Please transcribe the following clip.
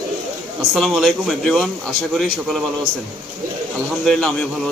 আসসালামু আলাইকুম এভরিওয়ান, আশা করি সকলে ভালো আছেন। আলহামদুলিল্লাহ, আমিও ভালো।